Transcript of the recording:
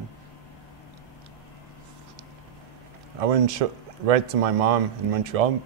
I went right to my mom in Montreal.